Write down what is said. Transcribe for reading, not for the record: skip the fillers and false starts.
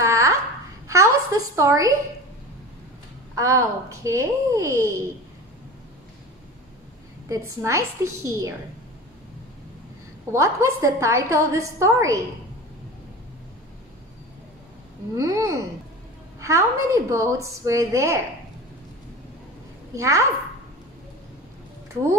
How was the story? Okay. That's nice to hear. What was the title of the story? How many boats were there? We have two.